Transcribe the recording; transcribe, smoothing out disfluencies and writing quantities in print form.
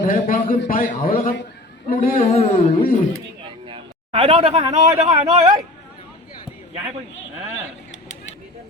แทงบอลขึ้นไปเอาแล้วครับลูกนี้โอ้โห หาน้องเดินเข้าหาหน่อยเดินเข้าหาหน่อยเฮ้ย อย่าให้คน